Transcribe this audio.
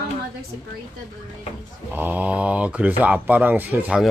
Mother separated already. 아, 그래서 아빠랑 세 자녀.